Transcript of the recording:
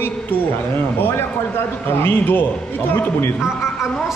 Caramba. Olha a qualidade do carro. Tá lindo, tá muito bonito. A nossa